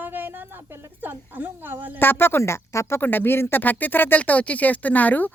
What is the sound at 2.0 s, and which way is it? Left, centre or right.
Speech, left.